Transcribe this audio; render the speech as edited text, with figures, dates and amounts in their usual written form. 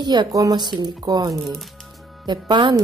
Λίγη ακόμα σιλικόνη επάνω.